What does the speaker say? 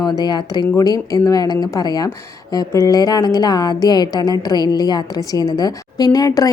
വിനോദയാത്രയും കൂടിയും എന്ന് വേണമെങ്കിൽ പറയാം. പിള്ളേരാണെങ്കിൽ ആദ്യമായിട്ടാണ് ട്രെയിനിൽ യാത്ര ചെയ്യുന്നത്. പിന്നെ.